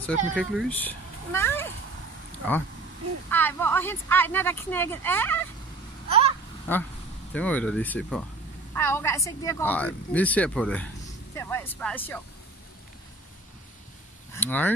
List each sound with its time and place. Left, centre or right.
0.0 s speech: centre
3.3 s speech: centre
6.0 s vehicle: centre
6.7 s a woman's voice: centre
14.3 s speech: centre